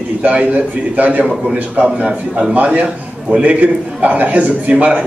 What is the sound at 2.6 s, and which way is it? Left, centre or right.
A man's voice, right.